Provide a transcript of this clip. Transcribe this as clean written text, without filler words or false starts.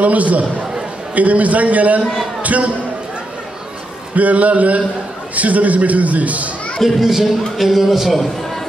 Elimizden gelen tüm verilerle sizlerin hizmetinizdeyiz. Hepinizin ellerine sağlık.